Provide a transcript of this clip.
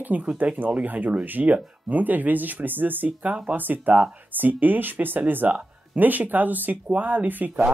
Técnico tecnólogo em radiologia muitas vezes precisa se capacitar, se especializar, neste caso se qualificar.